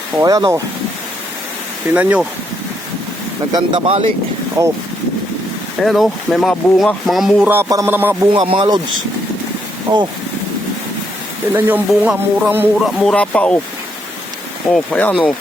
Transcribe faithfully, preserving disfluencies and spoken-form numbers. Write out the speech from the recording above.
Oh, ayan oh. Tingnan nyo. Nagkanda bali. Oh. Ayan oh, may mga bunga, mga mura pa naman ang mga bunga, mga lods. Oh. Tingnan nyo ang bunga, murang mura, mura pa oh. Oh, ayan oh.